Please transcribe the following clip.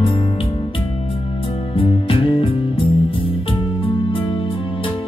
(no speech)